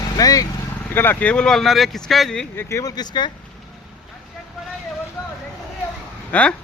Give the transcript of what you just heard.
నై, ఇక్కడ కేబుల్ వాళ్ళు ఉన్నారు. ఏ కిస్కాయ్ జీ, ఏ కేబుల్ కిస్కాయ్?